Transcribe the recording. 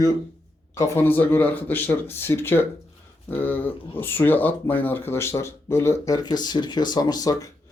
Kafanıza göre arkadaşlar sirke suya atmayın arkadaşlar. Böyle herkes sirke, samırsak.